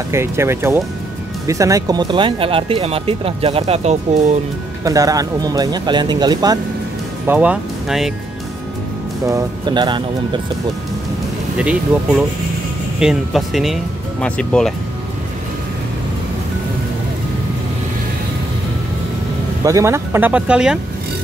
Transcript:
Pakai cewek cowok bisa naik Commuter Line, LRT, MRT, Transjakarta ataupun kendaraan umum lainnya. Kalian tinggal lipat, bawa naik ke kendaraan umum tersebut. Jadi 20 in plus ini masih boleh. Bagaimana pendapat kalian?